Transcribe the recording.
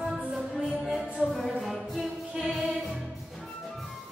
Wants a clean little bird like you, kid.